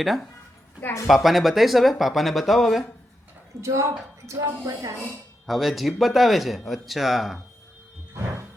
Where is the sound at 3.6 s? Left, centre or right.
Right.